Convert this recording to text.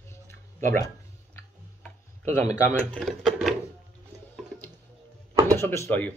Dobra. To zamykamy. Niech sobie stoi.